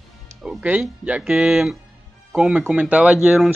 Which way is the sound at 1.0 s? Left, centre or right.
Right.